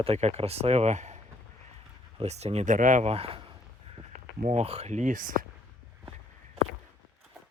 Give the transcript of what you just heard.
Таке красиве, листяні дерева, мох, ліс.